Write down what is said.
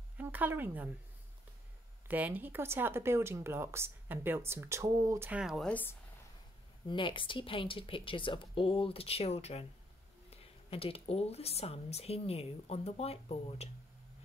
and colouring them. Then he got out the building blocks and built some tall towers. Next he painted pictures of all the children and did all the sums he knew on the whiteboard.